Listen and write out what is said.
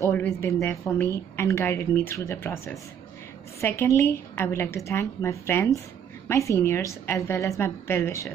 Always been there for me and guided me through the process. Secondly, I would like to thank my friends, my seniors, as well as my well-wishers.